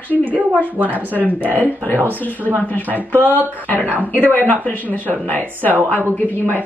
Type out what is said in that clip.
Actually, maybe I'll watch one episode in bed, but I also just really want to finish my book. I don't know. Either way, I'm not finishing the show tonight, so I will give you my